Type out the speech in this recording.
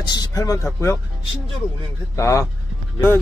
78만 탔고요. 신조로 운행을 했다. 그러면.